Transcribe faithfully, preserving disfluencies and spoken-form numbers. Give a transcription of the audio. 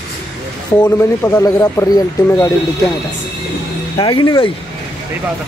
Phone में नहीं पता लग रहा, पर रियलिटी में गाड़ी बड़ी क्या है, है कि नहीं भाई? सही बात है।